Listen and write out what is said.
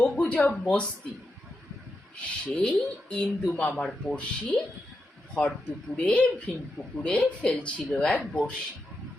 গুজব মস্তি। সেই ইন্দু মামার পড়শি ভর দুপুরে ভীমপুকুরে ফেলছিল এক বড়শি।